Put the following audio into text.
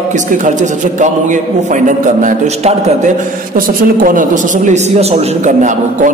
किसके खर्चे सबसे कम होंगे वो फाइंड आउट करना है। तो स्टार्ट करते हैं। तो सबसे पहले कॉर्नर, तो सबसे पहले इसी का सॉल्यूशन करना है आपको।